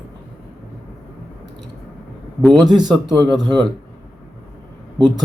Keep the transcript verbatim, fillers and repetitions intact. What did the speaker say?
ബോധിസത്വ കഥകൾ. ബുദ്ധ.